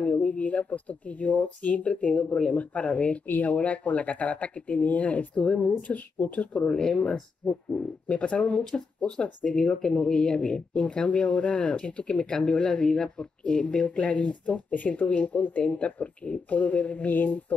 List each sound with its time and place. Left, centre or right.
0.0 s a sound: left
0.5 s speech: left
6.7 s speech: centre
7.0 s speech: left
15.7 s speech: left